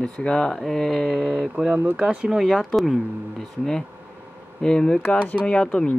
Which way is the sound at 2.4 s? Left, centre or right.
Centre.